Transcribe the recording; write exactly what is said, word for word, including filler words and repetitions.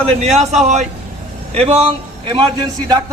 নিয়ে আসা হয় এবং এমার্জেন্সি ডাক্তার।